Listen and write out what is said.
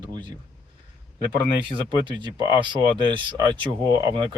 Друзів. Тепер неї всі запитують, типу, а що, а де, а чого, а вона каже.